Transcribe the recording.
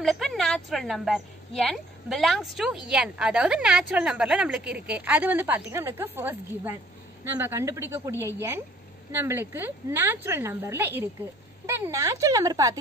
நம்மளுக்கு natural number n belongs to N, அதாவது natural நம்பர்ல நம்மளுக்கு இருக்கு. அது வந்து பாத்தீங்கன்னா நம்மளுக்கு ஃபர்ஸ்ட் கிவன். நம்ம கண்டுபிடிக்கக்கூடிய n நம்மளுக்கு நேச்சுரல் நம்பர்ல இருக்கு. இந்த நேச்சுரல் நம்பர்.